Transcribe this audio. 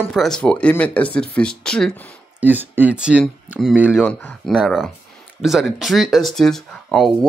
Price for Amen Estate Phase 3 is 18 million naira. These are the three estates and.